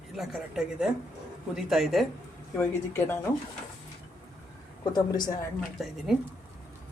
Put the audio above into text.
ಎಲ್ಲ ಕರೆಕ್ಟಾಗಿದೆ, ಕುದೀತಾ ಇದೆ. ಇವಾಗ ಇದಕ್ಕೆ ನಾನು ಕೊತ್ತಂಬರಿ ಸಹ ಆ್ಯಡ್ ಮಾಡ್ತಾಯಿದ್ದೀನಿ.